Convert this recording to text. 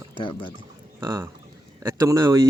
তা বাদে। হ্যাঁ, একটা মনে হয় ওই।